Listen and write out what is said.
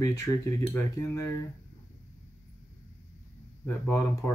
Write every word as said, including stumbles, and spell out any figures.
Be tricky to get back in there. That bottom part.